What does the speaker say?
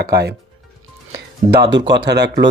টাকায়। দাদুর কথা রাখলো।